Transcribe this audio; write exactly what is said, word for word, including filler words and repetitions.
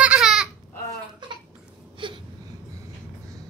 Uh,